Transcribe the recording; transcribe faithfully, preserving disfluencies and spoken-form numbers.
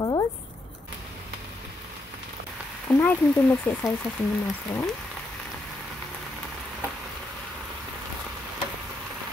And I think to mix it soy sauce in the mushroom.